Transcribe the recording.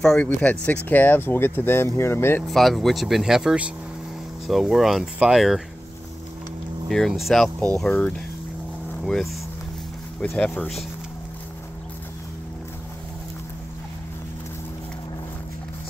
We've had 6 calves. We'll get to them here in a minute. 5 of which have been heifers. So we're on fire here in the South Poll herd with heifers.